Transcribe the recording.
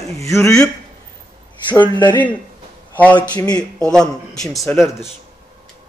Yürüyüp çöllerin hakimi olan kimselerdir.